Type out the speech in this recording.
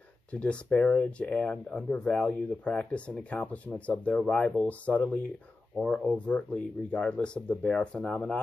To disparage and undervalue the practice and accomplishments of their rivals subtly or overtly, regardless of the bare phenomenology.